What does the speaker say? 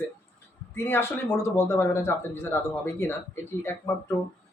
তিনি আসলে মূলত বলতে পারবেন না যে আপনার ভিসাটা আদৌ হবে কিনা। এটি একমাত্র।